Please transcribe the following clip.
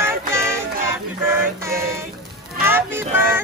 Happy birthday, happy birthday.